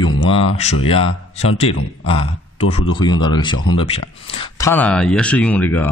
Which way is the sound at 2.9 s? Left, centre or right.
Centre.